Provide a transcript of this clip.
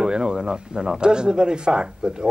You know, they're not. Does the very fact that